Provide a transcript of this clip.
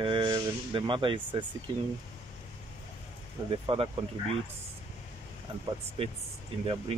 The mother is seeking that the father contributes and participates in their bringing.